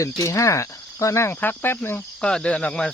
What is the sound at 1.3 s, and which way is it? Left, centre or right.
Speech, left.